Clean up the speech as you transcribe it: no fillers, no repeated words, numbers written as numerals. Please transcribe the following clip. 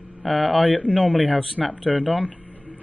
I normally have snap turned on.